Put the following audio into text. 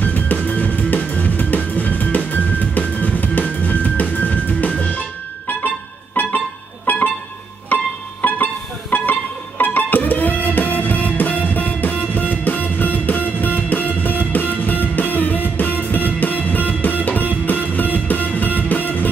(no speech)